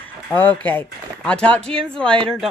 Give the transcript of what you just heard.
Okay, I'll talk to you later. Don't